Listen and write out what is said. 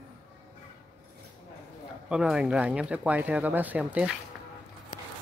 Hôm nào rảnh rảnh em sẽ quay theo các bác xem tiếp.